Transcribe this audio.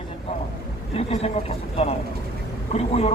된다 이렇게 생각했었잖아요. 그리고.